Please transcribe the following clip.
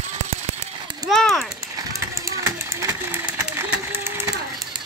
Come on.